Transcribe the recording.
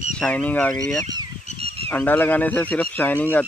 Shining आ गई है। अंडा लगाने से सिर्फ शाइनिंग।